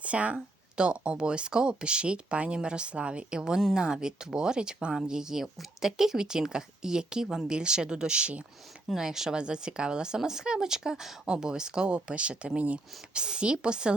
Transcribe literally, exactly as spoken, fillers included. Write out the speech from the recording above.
Ця, то обов'язково пишіть пані Мирославі, і вона відтворить вам її в таких відтінках, які вам більше до душі. Ну, а якщо вас зацікавила сама схемочка, обов'язково пишете мені. Всі посилання.